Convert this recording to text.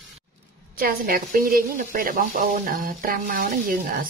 ចាសម្រាប់កាពីរាជនេះនៅពេលដែលបងប្អូនត្រាំមកហ្នឹងយើង